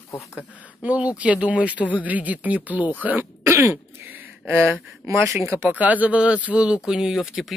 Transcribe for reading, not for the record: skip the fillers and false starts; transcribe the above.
Морковка. Ну, лук, я думаю, что выглядит неплохо. Машенька показывала свой лук, у нее в теплице.